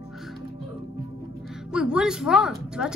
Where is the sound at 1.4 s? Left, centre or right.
Centre.